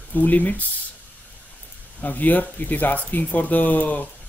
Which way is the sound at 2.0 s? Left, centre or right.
Left.